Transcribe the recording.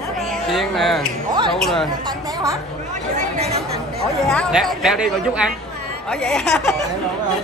Chiên nè, sâu nè. Ủa vậy hả? Đeo đi còn chút ăn. Ủa vậy hả?